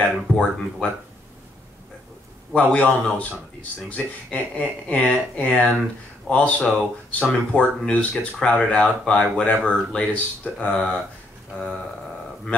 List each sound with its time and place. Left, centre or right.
0.0 s speech: centre
2.6 s speech: left